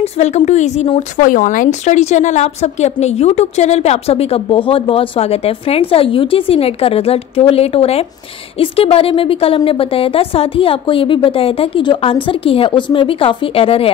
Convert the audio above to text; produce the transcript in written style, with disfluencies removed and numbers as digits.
Friends, welcome to easy notes for your online study channel. आप सबके अपने YouTube channel पे आप सभी का बहुत बहुत स्वागत है। Friends, UGC net का रिजल्ट क्यों लेट हो रहा है इसके बारे में भी कल हमने बताया था। साथ ही आपको ये भी बताया था कि जो आंसर की है उसमें भी काफ़ी एरर है।